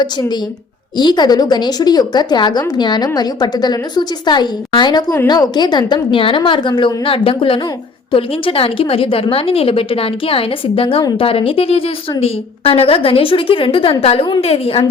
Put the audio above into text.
వచ్చింది. ఈ కథలు గణేశుడి యొక్క త్యాగం, జ్ఞానం మరియు పట్టుదలను సూచిస్తాయి. ఆయనకు ఉన్న ఒకే దంతం జ్ఞాన మార్గంలో ఉన్న అడ్డంకులను తొలగించడానికి మరియు ధర్మాన్ని నిలబెట్టడానికి ఆయన సిద్ధంగా ఉంటారని తెలియజేస్తుంది. అనగా గణేశుడికి రెండు దంతాలు ఉండేవి.